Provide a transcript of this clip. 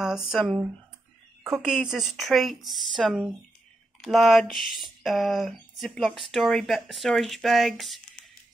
Some cookies as treats, some large Ziploc storage bags,